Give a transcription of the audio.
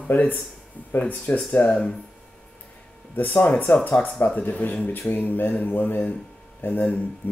But it's just the song itself talks about the division between men and women, and then